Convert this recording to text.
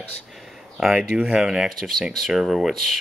I do have an ActiveSync server which